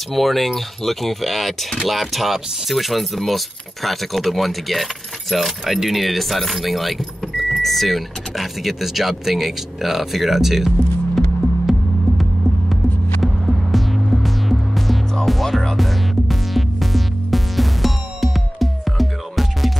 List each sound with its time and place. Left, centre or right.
0.1 s speech: centre
13.2 s music: centre